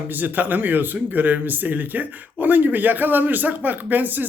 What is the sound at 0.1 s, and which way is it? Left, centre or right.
A man's voice, right.